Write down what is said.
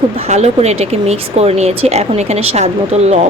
খুব ভালো করে এটাকে মিক্স করে নিয়েছি। এখন এখানে স্বাদ মতো লবণ।